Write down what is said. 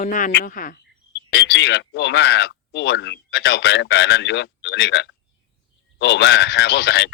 นั้นเนาะค่ะ FC ก็โทรมาผู้คนก็เจ้าไปก็นั่นอยู่ตัวนี้ก็โทรมาหาคนก็ให้